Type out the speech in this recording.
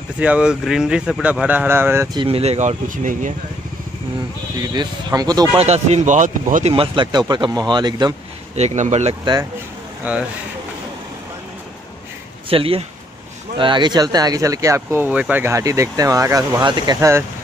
तो सिर्फ आपको ग्रीनरी से पूरा भरा हरा हरा चीज़ मिलेगा और कुछ नहीं है। दिस हमको तो ऊपर का सीन बहुत बहुत ही मस्त लगता है, ऊपर का माहौल एकदम एक नंबर लगता है। और चलिए आगे चलते हैं, आगे चल के आपको वो एक बार घाटी देखते हैं वहाँ का, वहाँ से कैसा।